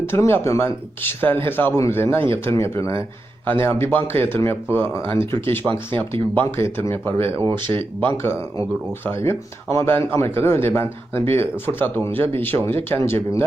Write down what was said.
Yatırım yapmıyorum. Ben kişisel hesabım üzerinden yatırım yapıyorum. Hani bir banka yatırım yapı, hani Türkiye İş Bankası'nın yaptığı gibi banka yatırım yapar ve o şey banka olur o sahibi. Ama ben Amerika'da öyle değil. Ben hani bir fırsat olunca, bir işe olunca kendi cebimden.